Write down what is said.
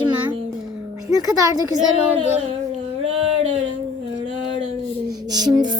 Mi? Ay, ne kadar da güzel oldu. Şimdi.